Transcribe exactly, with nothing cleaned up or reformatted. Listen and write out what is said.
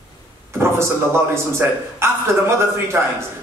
The Prophet sallallahu alaihi wasallam said, after the mother three times.